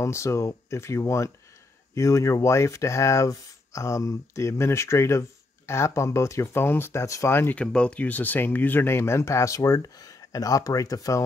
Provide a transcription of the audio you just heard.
So if you want you and your wife to have the administrative app on both your phones, that's fine. You can both use the same username and password and operate the phone.